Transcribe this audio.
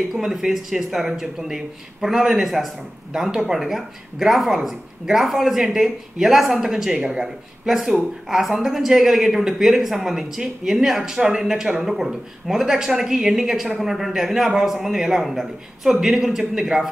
ఎక్కువ మంది ఫేస్ చేస్తారని చెప్తుంది ప్రణాళిక అనే శాస్త్రం. దాంతోపాటుగా గ్రాఫాలజీ. గ్రాఫాలజీ అంటే ఎలా సంతకం చేయగలగాలి, ప్లస్ ఆ సంతకం చేయగలిగేటువంటి పేరుకి సంబంధించి ఎన్ని అక్షరాలు ఎన్ని అక్షరాలు ఉండకూడదు, మొదటి అక్షరానికి ఎండింగ్ అక్షరానికి ఉన్నటువంటి అవినాభావ సంబంధం ఎలా ఉండాలి. సో దీని గురించి చెప్తుంది.